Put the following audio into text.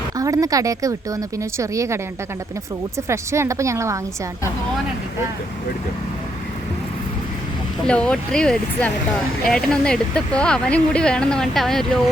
അവിടുന്ന് കടയൊക്കെ വിട്ടു വന്നു. പിന്നെ ഒരു ചെറിയ കടയുണ്ടോ കണ്ടു. പിന്നെ ഫ്രൂട്ട്സ് ഫ്രഷ് കണ്ടപ്പോൾ ഞങ്ങൾ വാങ്ങിച്ചാ കേട്ടോ. ലോട്ടറി മേടിച്ചതാണ് കേട്ടോ. ഏട്ടനൊന്ന് എടുത്തപ്പോൾ അവനും കൂടി വേണമെന്ന് പറഞ്ഞിട്ട് അവൻ ഒരു.